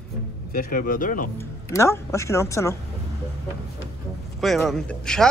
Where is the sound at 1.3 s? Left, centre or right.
Centre.